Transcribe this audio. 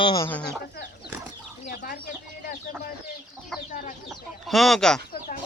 हां हां हां. कसं या बारक्या पिढीला सांभाळते, तिला चारा घालते. हो का?